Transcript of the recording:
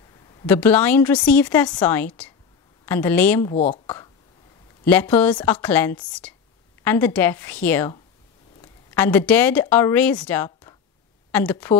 The blind receive their sight, and the lame walk. Lepers are cleansed, and the deaf hear. And the dead are raised up, and the poor